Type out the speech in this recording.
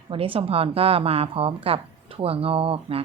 วันนี้สมพรก็มาพร้อมกับถั่วงอกนะ